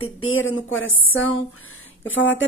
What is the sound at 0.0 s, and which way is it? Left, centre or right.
A woman's voice, left.